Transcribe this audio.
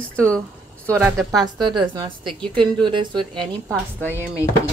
So that the pasta does not stick. You can do this with any pasta you're making.